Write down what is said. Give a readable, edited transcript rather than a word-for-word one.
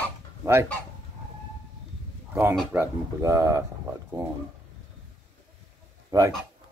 Vai. Come o prato de mucuzá, safado, come. Vai.